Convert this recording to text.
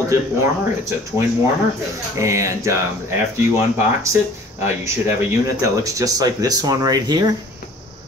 Dip warmer. It's a twin warmer, and after you unbox it, you should have a unit that looks just like this one right here.